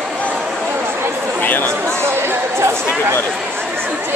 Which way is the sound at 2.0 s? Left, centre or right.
Right.